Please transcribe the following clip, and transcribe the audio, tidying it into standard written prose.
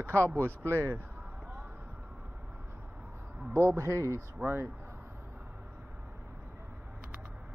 Cowboys player, Bob Hayes, right?